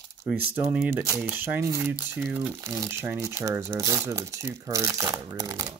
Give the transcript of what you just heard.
We still need a Shiny Mewtwo and Shiny Charizard. Those are the two cards that I really want.